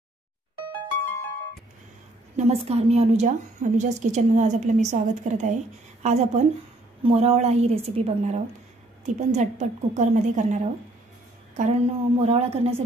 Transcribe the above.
नमस्कार, मी अनुजा, अनुजा's किचनमध्ये आज आपलं मी स्वागत करत आहे. आज आपण मोरावळा ही रेसिपी बघणार आहोत, ती पण झटपट कुकरमध्ये करणार आहोत. कारण मोरावळा करण्यासाठी.